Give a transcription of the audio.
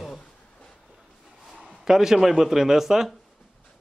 Care e cel mai bătrân ăsta?